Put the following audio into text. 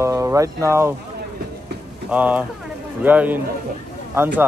Right now, we are in Anza.